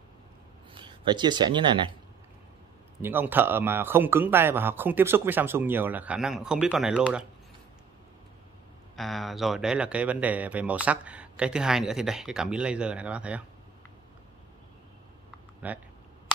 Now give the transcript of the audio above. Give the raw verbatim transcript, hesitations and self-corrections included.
Phải chia sẻ như này này, những ông thợ mà không cứng tay và hoặc không tiếp xúc với Samsung nhiều là khả năng không biết con này lô đâu. À, rồi đấy là cái vấn đề về màu sắc. Cái thứ hai nữa thì đây, cái cảm biến laser này các bác thấy không? Đấy.